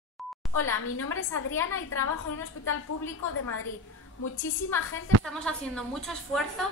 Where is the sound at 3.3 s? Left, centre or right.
Left.